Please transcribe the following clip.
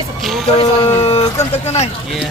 뜨끈뜨끈하게. 예.